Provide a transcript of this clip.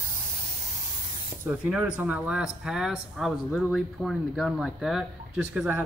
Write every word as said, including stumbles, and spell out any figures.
So if you notice on that last pass, I was literally pointing the gun like that just because I had